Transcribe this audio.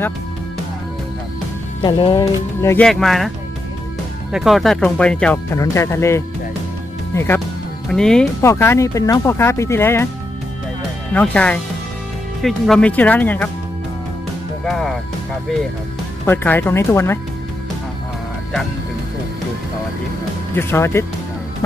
ครับ จะเลยแยกมานะ แล้วก็ถ้าตรงไปจะออกถนนชายทะเล นี่ครับ วันนี้พ่อค้านี่เป็นน้องพ่อค้าปีที่แล้วนะ น้องชาย ชื่อเรามีชื่อร้านหรือยังครับ โมก้าคาเฟ่ครับ เปิดขายตรงนี้ทุกวันไหม จันทร์ถึงศุกร์หยุดเสาร์อาทิตย์ครับ หยุดเสาร์อาทิตย์